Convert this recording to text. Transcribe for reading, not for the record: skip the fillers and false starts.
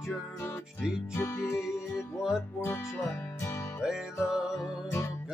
Church, teach your kid what work's like. They love.